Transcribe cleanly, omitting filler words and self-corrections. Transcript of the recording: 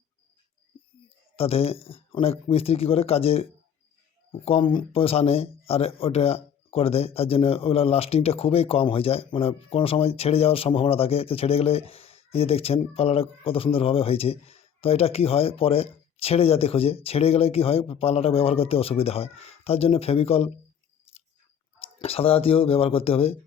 তাতে অনেক মিস্ত্রি কী করে কাজে কম পয়সা নেয় আর ওটা করে দেয়, তার জন্য ওগুলো লাস্টিংটা খুবই কম হয়ে যায়, মানে কোনো সময় ছেড়ে যাওয়ার সম্ভাবনা থাকে। তো ছেড়ে গেলে এই যে দেখছেন পাল্লাটা কত সুন্দরভাবে হয়েছে। তো এটা কী হয়, পরে ছেড়ে যেতে খোঁজে, ছেড়ে গেলে কী হয়, পাল্লাটা ব্যবহার করতে অসুবিধা হয়। তার জন্য ফেভিকল সাদা জাতীয় ব্যবহার করতে হবে।